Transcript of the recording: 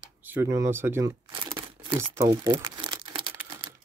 Сегодня у нас один из столпов.